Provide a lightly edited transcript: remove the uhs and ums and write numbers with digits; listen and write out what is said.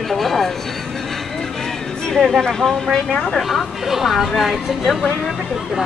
In the woods. Neither of them are home right now. They're off for a wild ride to nowhere in particular.